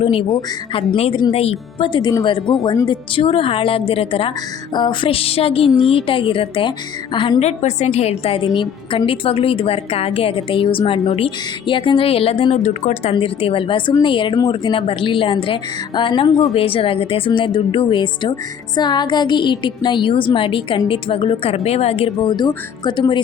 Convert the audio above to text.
ನೀವು 15ರಿಂದ 20 ದಿನವರೆಗೂ ಒಂದು ಚೂರು ಹಾಳಾಗದಿರೋ ಥರ ಫ್ರೆಶ್ಶಾಗಿ ನೀಟಾಗಿರುತ್ತೆ. 100% ಹೇಳ್ತಾ ಇದ್ದೀನಿ, ಖಂಡಿತವಾಗ್ಲೂ ಇದು ವರ್ಕ್ ಆಗೇ ಆಗುತ್ತೆ. ಯೂಸ್ ಮಾಡಿ ನೋಡಿ. ಯಾಕಂದರೆ ಎಲ್ಲದನ್ನು ದುಡ್ಡು ಕೊಟ್ಟು ತಂದಿರ್ತೀವಲ್ವ, ಸುಮ್ಮನೆ 2-3 ದಿನ ಬರಲಿಲ್ಲ ಅಂದರೆ ನಮಗೂ ಬೇಜಾರಾಗುತ್ತೆ, ಸುಮ್ಮನೆ ದುಡ್ಡು ವೇಸ್ಟು. ಸೊ ಹಾಗಾಗಿ ಈ ಟಿಪ್ನ ಯೂಸ್ ಮಾಡಿ. ಖಂಡಿತವಾಗ್ಲೂ ಕರಿಬೇವಾಗಿರ್ಬೋದು, ಕೊತ್ತಂಬರಿ.